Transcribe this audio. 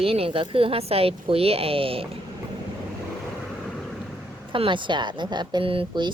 นี่ก็คือเฮาใส่ปุ๋ยไอ้ ธรรมชาตินะคะ เป็นปุ๋ย